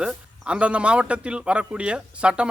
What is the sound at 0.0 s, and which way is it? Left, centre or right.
A man's voice, right.